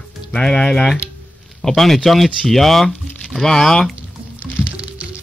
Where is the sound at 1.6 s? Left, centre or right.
Centre.